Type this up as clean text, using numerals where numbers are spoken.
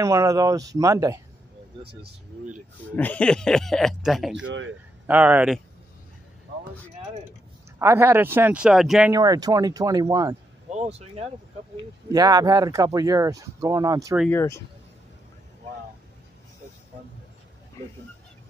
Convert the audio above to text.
One of those Monday. Well, this is really cool. Yeah, thanks. Enjoy it. All righty. How long have you had it? I've had it since January 2021. Oh, so you had it for a couple of years? Yeah, I've had it a couple of years, going on 3 years. Wow. Such fun looking.